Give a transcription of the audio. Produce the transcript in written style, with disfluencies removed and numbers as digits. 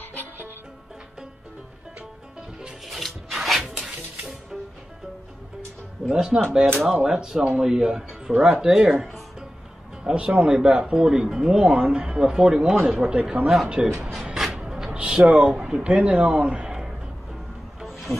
Well, that's not bad at all. That's only, for right there, that's only about 41. Well, 41 is what they come out to. So, depending on, in